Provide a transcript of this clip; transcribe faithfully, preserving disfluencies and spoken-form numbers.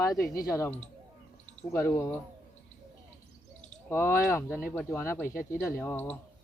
તો એની શરમ. શું કરવું હવે? કોઈ સમજણ નહીં પડતી. આના પૈસા ચીધા લેવા હવે.